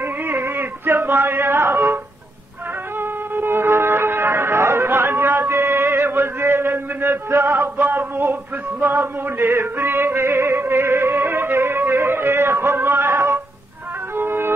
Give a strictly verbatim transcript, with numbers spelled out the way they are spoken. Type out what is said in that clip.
چمايا ألمانيا دي وزير المنتا بابو فسمامو لبري خمايا.